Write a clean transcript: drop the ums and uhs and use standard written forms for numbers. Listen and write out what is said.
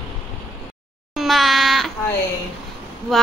Hi.